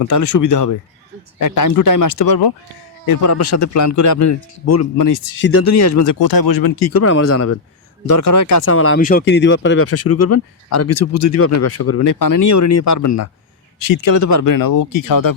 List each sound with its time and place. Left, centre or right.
0.0 s speech: left
3.1 s a man's voice: left
4.9 s speech: left
5.4 s a man's voice: left
8.2 s a man's voice: left
8.7 s speech: left
9.0 s speech: left
12.0 s a man's voice: left
13.8 s speech: left